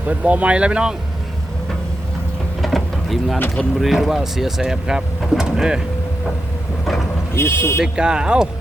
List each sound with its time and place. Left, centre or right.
0.0 s speech: right
2.6 s vehicle: centre
3.8 s speech: centre
7.3 s speech: left
7.8 s speech: centre